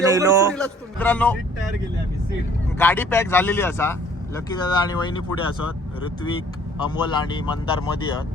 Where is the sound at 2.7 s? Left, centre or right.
Centre.